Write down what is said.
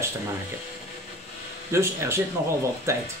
Te maken. Dus er zit nogal wat tijd.